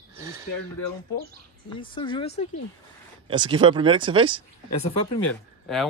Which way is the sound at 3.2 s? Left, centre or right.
Centre.